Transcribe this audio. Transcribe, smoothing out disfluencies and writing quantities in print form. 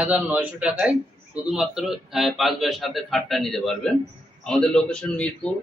900 টাকায় শুধুমাত্র 5x7-এর খাটটা নিতে পারবেন। আমাদের লোকেশন মিরপুর।